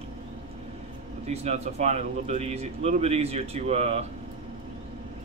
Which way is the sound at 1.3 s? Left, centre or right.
Right.